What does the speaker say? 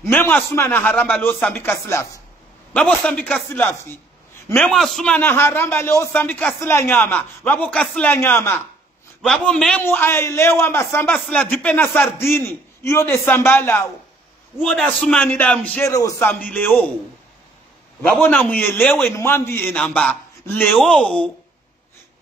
Même Asumani aharamba leo Sambi kasilafi. Vavo Sambi kasilafi. Même Asumani aharamba leo Sambi kasila nyama. Vavo kasila nyama. Vavo même aelewa amba Sambi asila dipe na sardini. Iyo de Sambi alao. Wo de Asumani da mjere o Sambi leo. Vavo namuyelewe nimwambiye namba leo.